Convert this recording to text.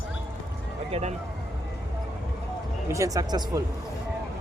Okay, done. Mission successful.